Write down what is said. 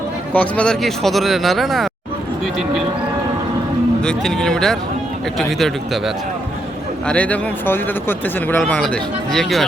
কক্সবাজার কি সদরের না না? 2-3 কিলো। 2-3 কিলোমিটার একটু ভিতরে ঢুকতে হবে। আচ্ছা, আর এইরকম সহযোগিতা তো করতেছেন গোটাল বাংলাদেশ যে কেউ।